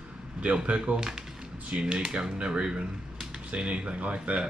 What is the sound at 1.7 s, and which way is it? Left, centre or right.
Speech, right.